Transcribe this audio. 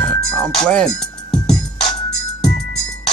I'm playing.